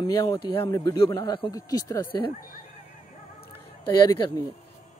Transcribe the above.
कमियां होती है, हमने वीडियो बना रखा हूँ कि किस तरह से तैयारी करनी है।